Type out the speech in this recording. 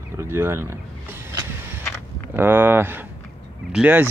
Радиальная. Для